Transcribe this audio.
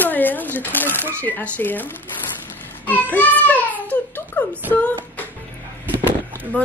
Noël, j'ai trouvé ça chez H&M. Des petits, petits toutous comme ça. Bon,